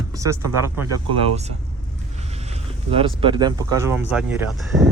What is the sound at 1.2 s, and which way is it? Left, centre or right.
Speech, right.